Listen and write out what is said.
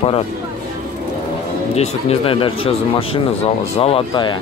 Аппарат. Здесь вот не знаю даже, что за машина, золотая.